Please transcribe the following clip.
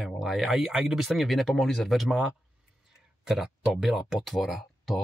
Vole. A i kdybyste mě vy nepomohli se dveřma, teda to byla potvora. To.